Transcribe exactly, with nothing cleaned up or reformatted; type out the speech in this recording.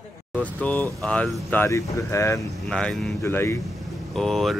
दोस्तों आज तारीख है नाइन जुलाई और।